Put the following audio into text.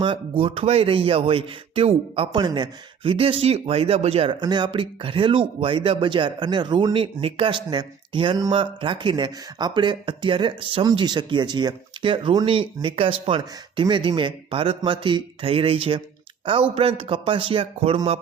ગોઠવાઈ રહ્યા હોય તેવું આપણને વિદેશી વાયદા બજાર અને આપણી ઘરેલું વાયદા બજાર અને રૂની નિકાસને ધ્યાનમાં રાખીને આપણે અત્યારે સમજી શકીએ છીએ કે રૂની નિકાસ પણ ધીમે ધીમે ભારતમાંથી થઈ રહી છે. આ ઉપરાંત કપાસિયા ખોળમાં.